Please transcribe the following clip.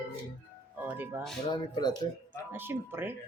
Oh, di ba? Marami pala to. Ah, syempre.